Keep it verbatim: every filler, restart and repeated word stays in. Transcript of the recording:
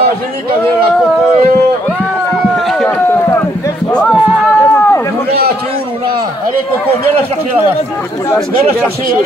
J'ai vu qu'il y avait la Coco. Luna, tu es où, Luna? Allez, Coco, viens la chercher là-bas. Viens la chercher.